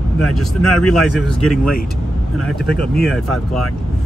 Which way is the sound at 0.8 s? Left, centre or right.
Centre.